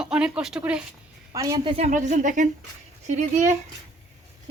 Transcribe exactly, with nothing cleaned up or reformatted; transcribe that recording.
অনেক কষ্ট করে পানি আনতেছি আমরা দুজন, দেখেন সিঁড়ি দিয়ে।